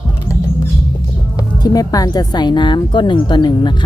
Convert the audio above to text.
ที่แม่ปานจะใส่น้ำก็1 ต่อ 1นะคะ